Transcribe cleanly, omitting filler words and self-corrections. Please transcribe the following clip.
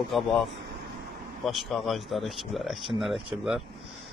Qabaq, başqa ağaclar əkiblər, əkinlər əkiblər.